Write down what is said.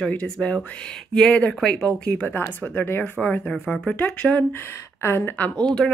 As well. Yeah, they're quite bulky, but that's what they're there for. They're for protection. And I'm older.